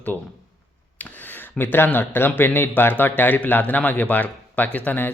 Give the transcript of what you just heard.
मित्रांनो, ट्रम्प यांनी भारतावर टॅरिफ लादण्यामागे भारत पाकिस्तान.